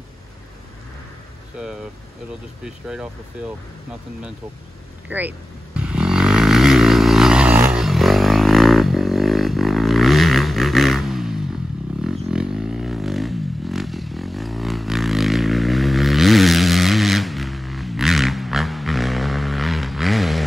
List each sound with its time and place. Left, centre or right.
2.6 s speech: centre
5.1 s speech: centre
5.8 s a sound: centre
12.0 s vehicle: centre